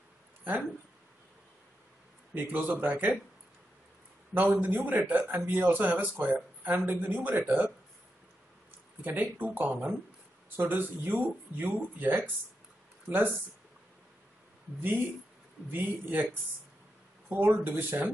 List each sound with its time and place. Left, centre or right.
0.4 s a sound: right
2.3 s speech: right
4.3 s a man's voice: right
9.0 s a man's voice: right
14.8 s speech: right
17.3 s speech: right